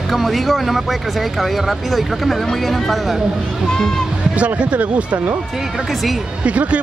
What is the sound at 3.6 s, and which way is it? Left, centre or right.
Speech, centre.